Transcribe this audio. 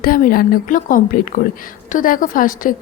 আমি রান্নাগুলো কমপ্লিট করি। তো দেখো ফার্স্টে।